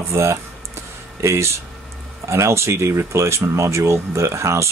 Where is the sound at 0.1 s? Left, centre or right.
Right.